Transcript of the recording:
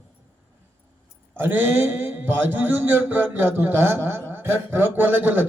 आणि बाजूजून जो ट्रक जात होता, त्या ट्रकवाल्याच्या.